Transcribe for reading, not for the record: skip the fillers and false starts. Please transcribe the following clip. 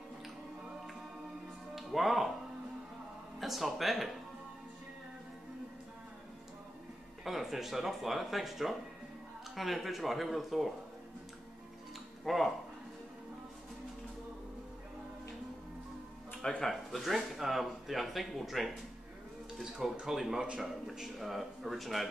Wow, that's not bad. I'm going to finish that off later. Thanks, John. Honey and Vegemite, who would have thought? All right. Okay, the drink, the unthinkable drink, is called Calimocho, which originated